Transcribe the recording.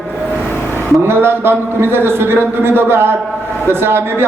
मंगलदास बांधू तुम्ही जसे सुधीरन तुम्ही दोघं आहात, तसं आम्ही बी.